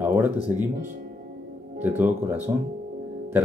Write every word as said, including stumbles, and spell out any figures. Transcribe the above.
Ahora te seguimos de todo corazón. Te